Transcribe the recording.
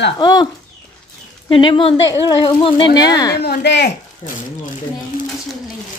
Ô, giờ nên món đây ư là món đây nè. Món đây.